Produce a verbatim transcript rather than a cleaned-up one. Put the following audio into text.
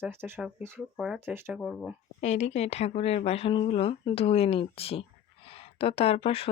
আস্তে সব কিছু করার চেষ্টা করব। এইদিকে ঠাকুরের বাসনগুলো ধুয়ে নিচ্ছি। তো তারপর।